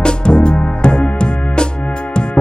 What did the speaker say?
(no speech)